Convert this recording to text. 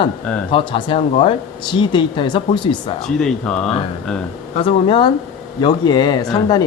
더 자세한 걸 G 데이터에서 볼 수 있어요. G 데이터. 네. 가서 보면 여기에 상단에.